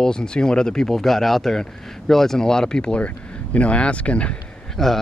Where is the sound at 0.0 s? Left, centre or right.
Centre.